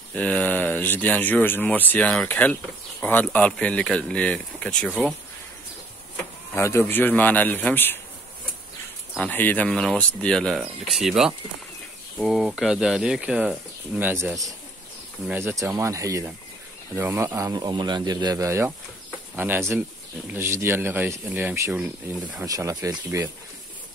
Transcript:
جديان جوج، المورسيان والكحل، وهاد الالبين اللي كتشوفوا هادو بجوج ما غنعلفهمش، غنحيدهم من وسط ديال الكسيبه. وكذلك المعزات هما غنحيدهم. هادو هما اهم الأمور اللي غندير دابايا. غنعزل الجديان اللي غيمشيو ينذبحوا ان شاء الله في العيد الكبير.